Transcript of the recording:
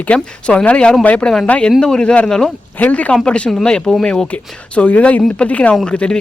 So அதனால் யாரும் பயப்பட வேண்டாம். எந்த ஒரு இதாக இருந்தாலும் ஹெல்த்தி காம்படிஷன் இருந்தால் எப்போவுமே ஓகே. ஸோ இதுதான் இந்த பற்றிக்கு நான் உங்களுக்கு தெரிவிக்க.